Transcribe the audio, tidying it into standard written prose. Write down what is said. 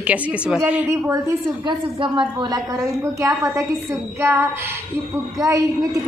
कैसे कैसे बात। पूजा दीदी बोलती सुग्गा सुग्गा मत बोला करो, इनको क्या पता कि सुग्गा ये पुग्गा इसमें कितना।